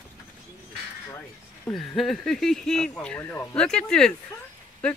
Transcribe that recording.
Jesus Christ. Out my window, I'm like, Look at this. Look.